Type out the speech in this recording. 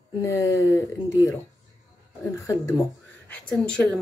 نديرو نخدمو حتى نمشي.